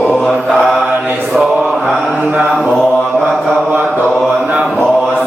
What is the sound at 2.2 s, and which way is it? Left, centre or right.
Mantra, centre.